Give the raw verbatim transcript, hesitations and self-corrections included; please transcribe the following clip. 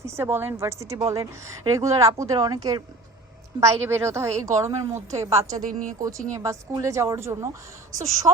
অফিসে বলেন, ভার্সিটি বলেন, রেগুলার আপুদের অনেকের বাইরে বেরোতে হয় এই গরমের মধ্যে বাচ্চাদের নিয়ে কোচিংয়ে বা স্কুলে যাওয়ার জন্য। সো সব।